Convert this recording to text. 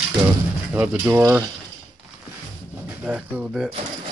So I have the door, get back a little bit.